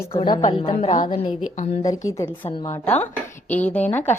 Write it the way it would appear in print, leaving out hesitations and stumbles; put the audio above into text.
కూడా ఫలితం రాదనేది అందరికీ తెలుసు అనమాట. ఏదైనా.